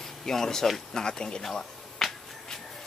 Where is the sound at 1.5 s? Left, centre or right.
Centre.